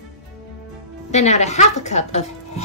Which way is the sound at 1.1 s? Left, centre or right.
Centre.